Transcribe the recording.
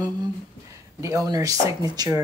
The owner's signature.